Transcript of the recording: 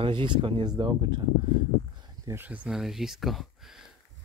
Znalezisko, nie zdobycz, a pierwsze znalezisko.